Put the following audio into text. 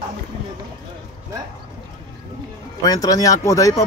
Tô entrando em acordo aí pra